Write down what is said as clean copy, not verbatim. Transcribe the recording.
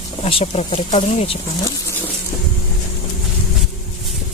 अशा प्रकारे काढून घ्यायचे पोहे.